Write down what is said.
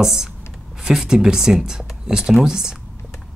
50% stenosis.